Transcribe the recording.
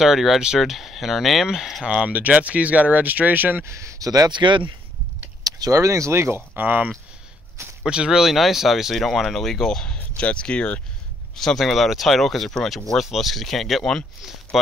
Already registered in our name. The jet ski's got a registration, so that's good. So everything's legal, which is really nice. Obviously, you don't want an illegal jet ski or something without a title because they're pretty much worthless because you can't get one.